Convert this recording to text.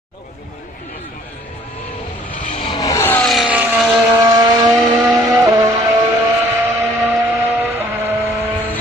(no speech)